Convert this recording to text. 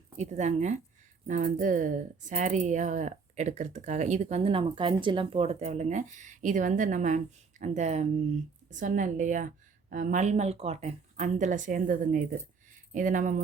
இதுதாங்க நான் வந்து சாரியாக எடுக்கிறதுக்காக. இதுக்கு வந்து நம்ம கஞ்சிலாம் போட தேவையில்லைங்க. இது வந்து நம்ம அந்த சொன்னேன் இல்லையா, மல்மல் காட்டன் அதில் சேர்ந்ததுங்க இது. இது நம்ம.